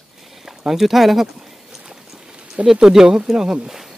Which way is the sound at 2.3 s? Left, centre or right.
Right.